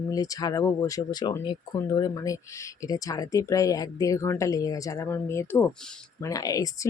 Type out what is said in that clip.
মিলে ছাড়াবো বসে বসে অনেকক্ষণ ধরে, মানে এটা ছাড়াতেই প্রায় 1-1.5 ঘন্টা লেগে গেছে। আর আমার মেয়ে তো মানে এসেছিল।